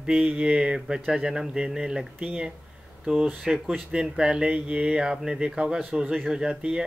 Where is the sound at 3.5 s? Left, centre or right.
Centre.